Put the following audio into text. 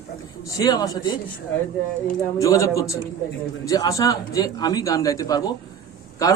সে আমার সাথে যোগাযোগ করছে যে আশা যে আমি গান গাইতে পারবো। কারণ।